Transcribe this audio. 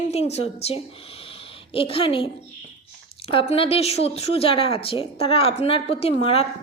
Things হচ্ছে, এখানে আপনাদের শত্রু যারা আছে তারা আপনার প্রতি মারাত্মক।